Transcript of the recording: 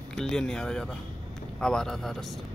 Clear नहीं आ रहा ज़्यादा, अब आ रहा था रस।